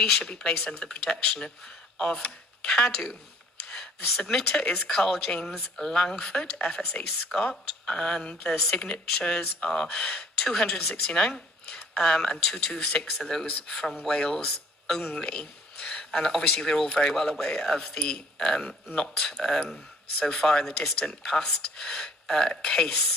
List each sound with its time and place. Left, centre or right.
0.2 s speech: left
7.3 s speech: centre
14.4 s a sound: centre
15.1 s speech: left